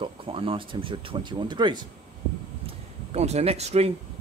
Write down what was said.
Got quite a nice temperature of 21 degrees. Go on to the next screen.